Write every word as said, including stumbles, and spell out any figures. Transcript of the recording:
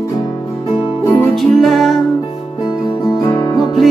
Would you laugh or please?